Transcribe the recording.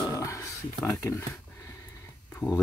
See if I can pull